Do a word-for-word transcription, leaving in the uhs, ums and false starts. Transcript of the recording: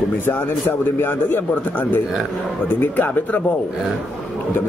Kuminsá na sábado em bianta é importante. Mas tem que caber trabalho. Então.